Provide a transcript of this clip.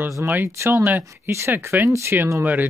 Urozmaicone i sekwencje numer